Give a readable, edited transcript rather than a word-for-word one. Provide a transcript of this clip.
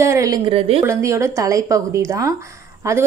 CRLங்கிறது குழந்தையோட தலைப்பகுதி தான். அது.